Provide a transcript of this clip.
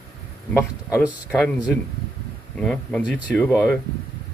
Macht alles keinen Sinn. Ne? Man sieht es hier überall.